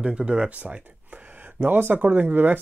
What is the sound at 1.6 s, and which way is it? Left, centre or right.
Speech, right.